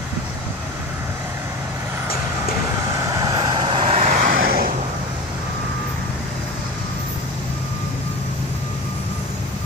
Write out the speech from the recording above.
(no speech)